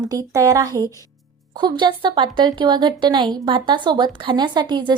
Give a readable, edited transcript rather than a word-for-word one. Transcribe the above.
आमटी तयार आहे. खूप जास्त पातळ किंवा घट्ट नाही, भातासोबत खाण्यासाठी.